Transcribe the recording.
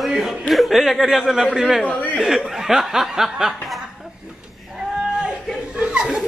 Ella quería ser la primera.